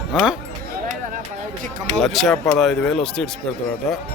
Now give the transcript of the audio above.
1,15,000 వస్తే ఇడిచి పెడతాడట.